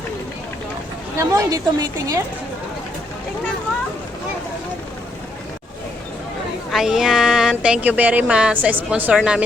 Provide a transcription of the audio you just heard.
Tingnan mo, hindi tumitingin. Tingnan mo. Ayan, thank you very much sa sponsor namin.